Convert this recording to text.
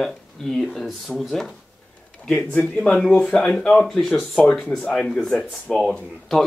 I słudzy sind immer nur für ein örtliches Zeugnis eingesetzt worden. To